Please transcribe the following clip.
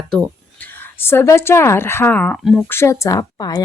सदाचार हा मोक्षाचा पाया.